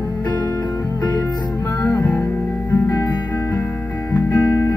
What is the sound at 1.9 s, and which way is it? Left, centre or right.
Music, left.